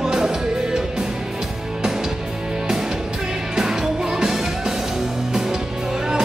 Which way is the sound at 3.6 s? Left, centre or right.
Centre.